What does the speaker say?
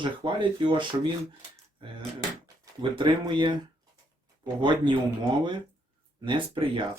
Хвалять його, що він витримує погодні умови несприятливі.